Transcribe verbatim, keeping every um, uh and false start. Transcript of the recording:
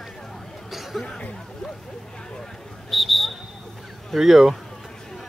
Here we go.